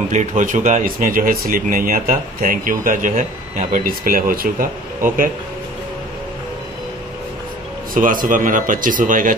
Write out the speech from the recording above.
Complete हो चुका। इसमें जो है स्लिप नहीं आता। Thank you का जो है यहाँ पर डिस्प्ले हो चुका। ओके, सुबह सुबह मेरा 25 रुपए का।